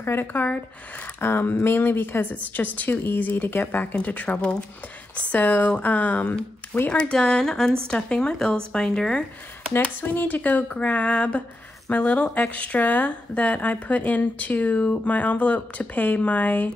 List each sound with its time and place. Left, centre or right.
0.0 s speech: left; by 9.2 s centre
9.7 s speech: left